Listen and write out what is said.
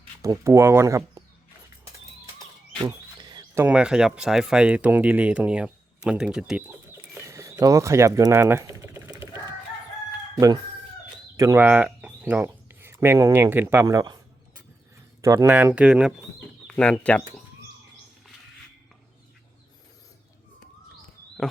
ต้องปัวก่อนครับ ต้องมาขยับสายไฟตรงดีเลย์ตรงนี้ครับ มันถึงจะติด แล้วก็ขยับอยู่นานนะ เบิงจนว่าพี่น้องแม่งงแงงขึ้นปั๊มแล้ว จอดนานเกินครับ นานจัด